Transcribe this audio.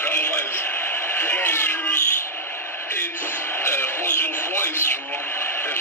Account number is 408 40480.